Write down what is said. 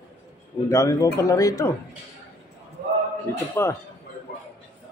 Ang dami pa pala rito. Dito pa.